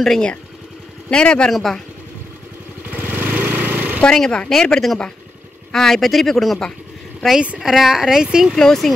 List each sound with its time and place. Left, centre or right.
0.0 s speech: centre
1.5 s speech: centre
2.9 s lawn mower: right
4.0 s speech: centre
8.5 s speech: centre